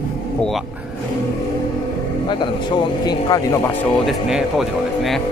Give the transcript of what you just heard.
ここが。前からの商品管理の場所ですね。当時のですね。